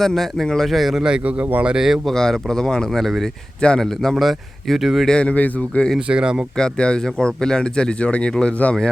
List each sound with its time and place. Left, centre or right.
0.0 s a man's voice: centre
1.0 s a man's voice: centre
1.6 s speech: centre
2.0 s a man's voice: centre
5.0 s speech: centre
6.1 s speech: centre
6.6 s speech: centre